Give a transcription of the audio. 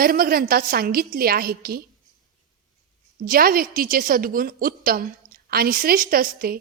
धर्मग्रंथात सांगितले आहे की ज्या व्यक्तीचे सद्गुण उत्तम आणि श्रेष्ठ असते.